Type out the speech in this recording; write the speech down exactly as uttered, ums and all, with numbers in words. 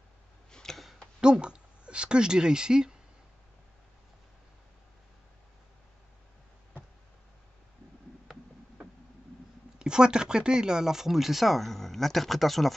Donc, ce que je dirais ici, il faut interpréter la, la formule, c'est ça, l'interprétation de la